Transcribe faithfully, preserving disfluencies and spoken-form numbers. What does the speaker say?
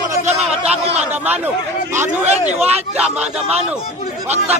Wanasema wataki maandamano, hatuwezi wacha maandamano.